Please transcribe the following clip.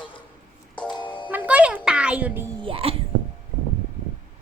มันก็ยังตายอยู่ดีอ่ะ